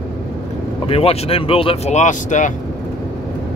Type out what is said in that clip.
I've been watching them build it for the last